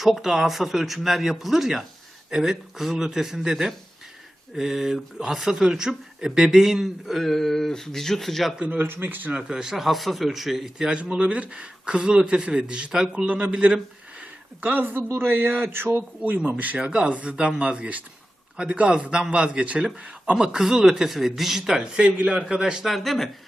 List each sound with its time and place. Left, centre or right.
0.0 s speech: centre
8.5 s speech: right
8.8 s speech: right
9.3 s speech: centre
10.8 s a man's voice: centre; by 16.0 s right
16.0 s a man's voice: right; by 21.8 s centre
21.9 s a man's voice: right
22.9 s speech: centre